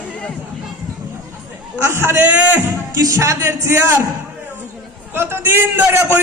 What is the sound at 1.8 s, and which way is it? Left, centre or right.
Speech, right.